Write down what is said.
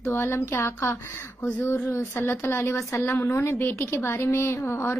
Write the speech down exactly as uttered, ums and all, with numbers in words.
दो आलम के आका हुजूर सल्लल्लाहु अलैहि वसल्लम, उन्होंने बेटी के बारे में और।